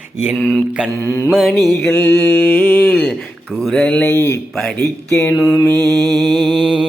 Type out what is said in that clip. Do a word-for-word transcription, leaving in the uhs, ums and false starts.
என் கண்மணிகள் குரலை படிக்கணுமே.